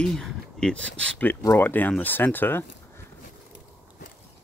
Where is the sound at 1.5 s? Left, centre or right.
Left.